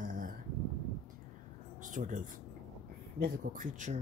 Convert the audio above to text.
sort of mythical creature.